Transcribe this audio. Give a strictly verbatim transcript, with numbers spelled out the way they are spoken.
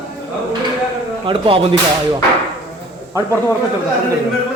അവിടെ പാബന്തിക്ക. അയ്യോ, അവിടെ പുറത്ത് പുറത്ത്.